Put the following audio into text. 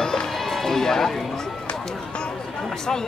Oh yeah? I saw him.